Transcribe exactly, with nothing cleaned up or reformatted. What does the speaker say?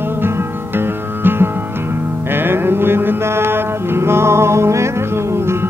And when the nights are long and cold,